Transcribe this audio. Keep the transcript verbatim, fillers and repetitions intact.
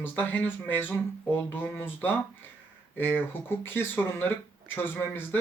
Henüz mezun olduğumuzda e, hukuki sorunları çözmemizde.